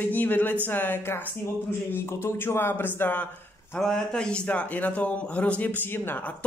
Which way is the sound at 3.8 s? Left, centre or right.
Centre.